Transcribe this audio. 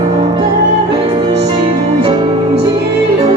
Забери з душі моєї.